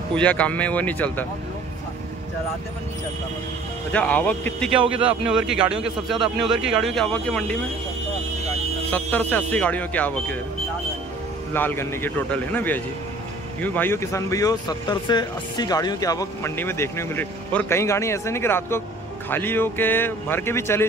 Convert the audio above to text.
पूजा काम में वो नहीं चलता। चलाते पर नहीं चलता। अच्छा, आवक कितनी क्या होगी दादा अपने उधर की गाड़ियों के? सबसे ज़्यादा अपने उधर की गाड़ियों की आवक है मंडी में? 70 से 80 गाड़ियों की आवक है लाल गन्ने की टोटल है ना भैया जी। यूँ भाइयों किसान भाइयों 70 से 80 गाड़ियों की आवक मंडी में देखने को मिल रही है। और कई गाड़ी ऐसे नहीं कि रात को खाली होके भर के भी चले।